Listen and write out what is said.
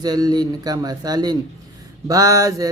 Lin কামাসালিন, বা।